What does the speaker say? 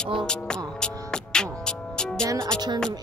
Then I turned him.